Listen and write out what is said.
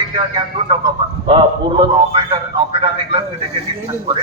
Camp घेऊन टाकू आपण. हा, पूर्ण. ऑपरेटर आणि क्लर्क त्याच्या मध्ये.